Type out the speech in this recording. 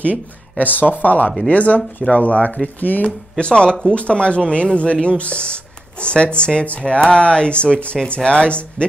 Aqui é só falar, beleza? Tirar o lacre aqui. Pessoal, ela custa mais ou menos ali uns R$ 700, R$ 800.